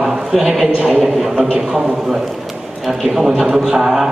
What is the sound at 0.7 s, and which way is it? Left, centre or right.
Speech, right.